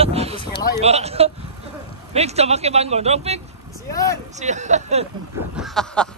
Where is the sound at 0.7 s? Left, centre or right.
Centre.